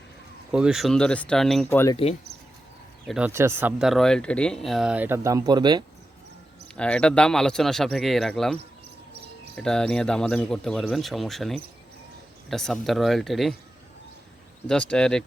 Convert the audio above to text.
খুবই সুন্দর stunning quality. এটা হচ্ছে সাবদার রয়্যাল টেডি। এটার দাম পড়বে, এটার দাম আলোচনা সাপেক্ষেই রাখলাম, এটা নিয়ে দামাদামি করতে পারবেন, সমস্যা নেই। এটা সাবদার royal teddy, just এর।